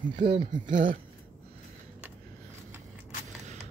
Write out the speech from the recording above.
Da, da.